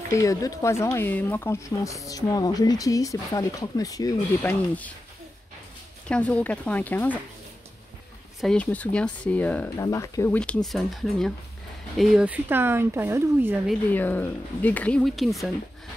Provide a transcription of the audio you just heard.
Fait 2-3 ans et moi quand je l'utilise, c'est pour faire des croque-monsieur ou des panini. 15,95 €. Ça y est, je me souviens, c'est la marque Wilkinson, le mien. Et fut une période où ils avaient des grilles Wilkinson.